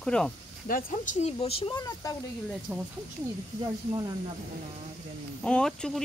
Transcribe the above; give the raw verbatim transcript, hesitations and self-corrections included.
그럼. 나 삼촌이 뭐 심어놨다고 그러길래 저거 삼촌이 이렇게 잘 심어놨나 보구나 그랬는데. 어, 쭈구리.